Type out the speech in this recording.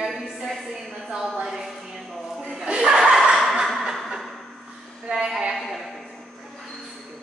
If you start singing, let's all light a candle. But I have to go to Facebook.